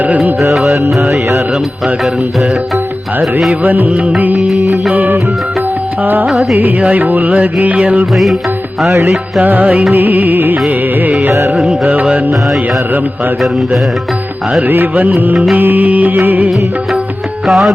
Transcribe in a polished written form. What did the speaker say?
அருந்தவனாய் அறம் பகர்ந்த அறிவன் நீயே. ஆதியாய் உலகியல்பை அளித்தாய் நீயே. அருந்தவனாய் அறம் பகர்ந்த அறிவன் நீயே.